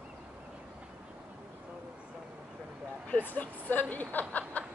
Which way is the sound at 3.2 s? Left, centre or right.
Left.